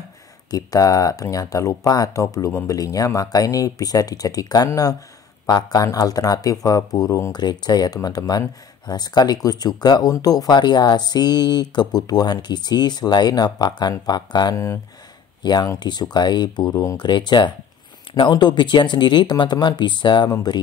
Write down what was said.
Kita ternyata lupa atau belum membelinya, maka ini bisa dijadikan pakan alternatif burung gereja ya teman-teman. Sekaligus juga untuk variasi kebutuhan gizi selain pakan-pakan yang disukai burung gereja. Nah, untuk bijian sendiri teman-teman bisa memberi.